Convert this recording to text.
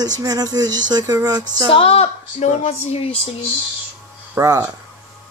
Man, I feel just like a rock star. Stop! No one wants to hear you singing. Bruh.